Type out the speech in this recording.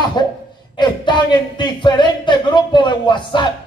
Están en diferentes grupos de WhatsApp.